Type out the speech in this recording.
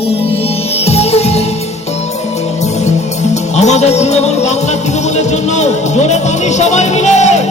আমাদের তৃণমূল, বাংলা তৃণমূলের জন্য জোরে তালি সবাই মিলে।